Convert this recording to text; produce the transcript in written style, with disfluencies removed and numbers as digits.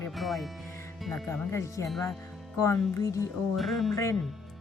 เรียบร้อย แล้วก็มันก็จะเขียนว่าก่อนวิดีโอเริ่มเล่น